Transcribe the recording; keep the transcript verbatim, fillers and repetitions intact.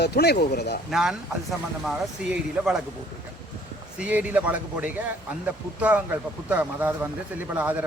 துணை போகிறதா? நான் அது சம்பந்தமாக சிஐடியில் வழக்கு போட்டிருக்கேன். சிஐடியில் வழக்கு போடைக்க அந்த புத்தகங்கள், இப்ப புத்தகம் அதாவது வந்து தெல்லிப்பளை ஆதார.